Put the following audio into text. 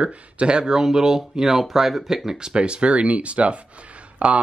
To have your own little, you know, private picnic space. Very neat stuff.